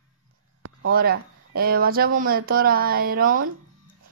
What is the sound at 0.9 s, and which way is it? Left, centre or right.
Speech, right.